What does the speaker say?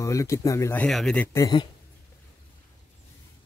कितना मिला है अभी देखते हैं।